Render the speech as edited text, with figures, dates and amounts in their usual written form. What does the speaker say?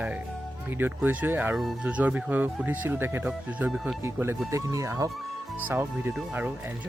ভিডিঅ'ত কৈছোঁৱেই। আৰু যুঁজৰ বিষয়েও সুধিছিলোঁ তেখেতক, যুঁজৰ বিষয়ে কি ক'লে গোটেইখিনি। আহক, চাওক ভিডিঅ'টো আৰু এনজয়।